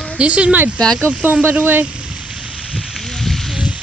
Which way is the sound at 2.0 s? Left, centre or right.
Right.